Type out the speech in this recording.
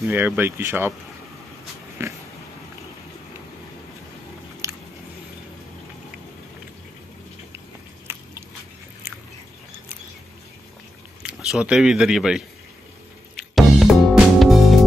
ये है भाई की शॉप। सोते भी इधर ही भाई।